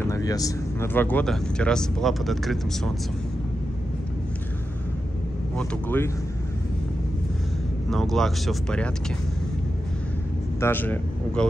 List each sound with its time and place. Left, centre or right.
0.0 s speech: centre
5.6 s speech: centre
7.9 s speech: centre
10.6 s a man's voice: centre